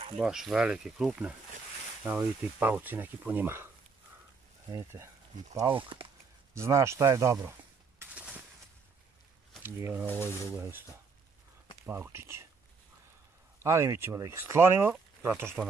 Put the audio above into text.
Baš velike, krupne. Evo vidite i pauci neki po njima. Vidite, i pauk zna šta je dobro. I ono ovo i drugo isto. Paučić. Ali mi ćemo da ih sklonimo, zato što